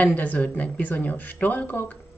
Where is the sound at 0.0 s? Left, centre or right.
Centre.